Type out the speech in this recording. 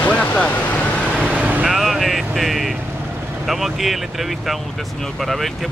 Buenas tardes. Nada, estamos aquí en la entrevista con usted, señor, para ver qué